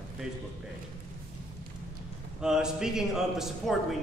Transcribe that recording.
Facebook page. Speaking of the support we